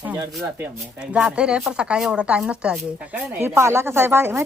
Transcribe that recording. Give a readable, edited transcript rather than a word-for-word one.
ह्याच्यावर जाते आम्ही काय. जाते रे, पण सकाळी एवढा टाइम नसतो अजय. सकाळी नाही. ही पाला कसा आहे बाहेर.